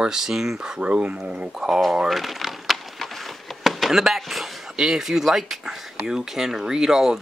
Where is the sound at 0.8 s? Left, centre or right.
Right.